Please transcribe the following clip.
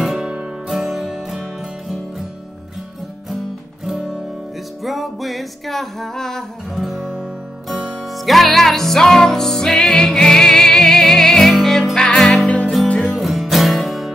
This Broadway's got a lot of songs to sing, and if I knew the tune.